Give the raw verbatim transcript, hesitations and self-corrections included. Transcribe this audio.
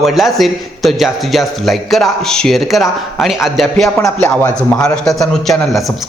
आवडला असेल तर जास्तीत जास्त लाईक करा, शेअर करा आणि अद्यापही आपण आपल्या आवाज महाराष्ट्राचा न्यूज चॅनलला सबस्क्राईब.